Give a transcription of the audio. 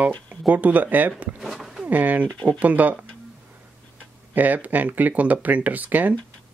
Now go to the app and open the app and click on the printer scan.